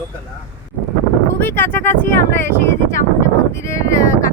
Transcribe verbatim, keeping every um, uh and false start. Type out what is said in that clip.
খুবই কাছাকাছি আমরা এসে গেছি চামুন্ডি মন্দিরের।